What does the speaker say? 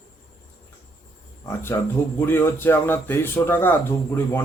আচ্ছা, ধূপগুড়ি হচ্ছে আপনার 2300 টাকা, আর ধূপগুড়ি।